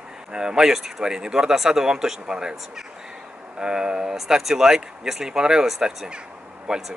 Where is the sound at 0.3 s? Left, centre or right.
Centre.